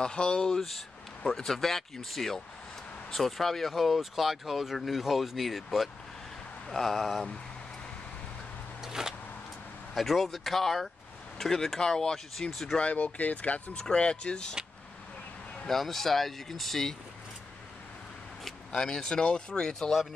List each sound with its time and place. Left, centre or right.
0.0 s speech: centre
0.6 s speech: centre
8.8 s a sound: centre
9.9 s speech: centre
12.7 s speech: left
13.8 s speech: centre
15.6 s speech: centre
18.7 s speech: centre